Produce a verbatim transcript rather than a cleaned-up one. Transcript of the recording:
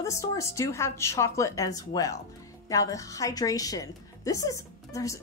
The stores do have chocolate as well. Now the hydration, this is, there's